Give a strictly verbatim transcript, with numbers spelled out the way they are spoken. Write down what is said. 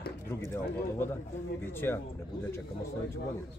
Drugi deo vodovoda biće, ako ne bude, čekamo sledeću godinu.